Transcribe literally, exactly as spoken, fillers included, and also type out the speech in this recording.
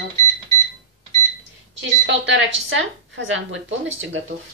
Через полтора часа фазан будет полностью готов.